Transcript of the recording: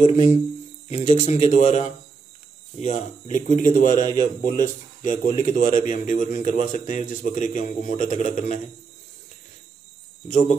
Deworming injection के द्वारा या लिक्विड के द्वारा या बोलस या गोली के द्वारा भी हम डीवर्मिंग करवा सकते हैं, जिस बकरे के हमको मोटा तगड़ा करना है। जो।